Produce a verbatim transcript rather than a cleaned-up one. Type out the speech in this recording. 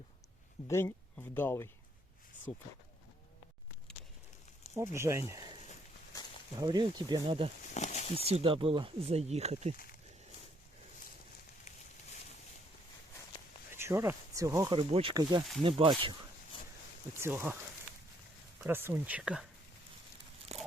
День вдалий. Супер. От, Жень, говорил тебе, надо и сюда было заїхати. Вчора цього грибочка я не бачив. Оцього красунчика.